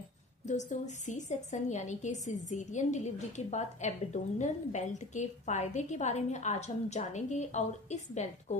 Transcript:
दोस्तों, C-सेक्शन यानी कि सिजेरियन डिलीवरी के बाद एब्डोमिनल बेल्ट के फायदे के बारे में आज हम जानेंगे और इस बेल्ट को